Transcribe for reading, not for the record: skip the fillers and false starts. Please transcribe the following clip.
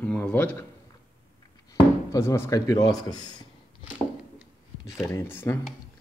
Uma vodka. Fazer umas caipiroscas diferentes, né?